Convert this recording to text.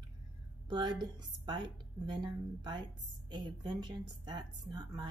Blood, spite, venom bites, a vengeance that's not my